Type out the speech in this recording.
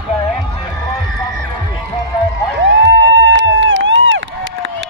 Der FC.